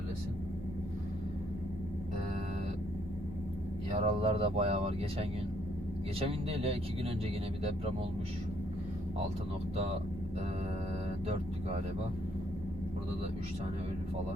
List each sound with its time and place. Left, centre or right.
3.9 s speech: centre